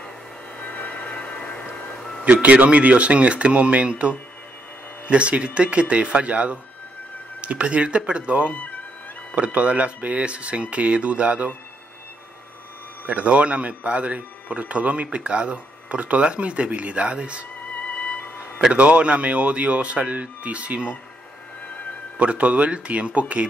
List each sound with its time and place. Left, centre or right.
0.6 s music: left
2.2 s speech: right
5.1 s speech: right
8.5 s music: left
9.3 s speech: right
13.0 s speech: right
17.8 s music: left
18.7 s speech: right
22.2 s speech: right